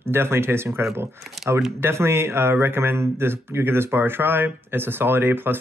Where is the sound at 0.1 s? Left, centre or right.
Right.